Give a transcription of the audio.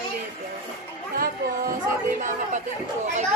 Dito. Tapos, ito yung mga kapatid ko.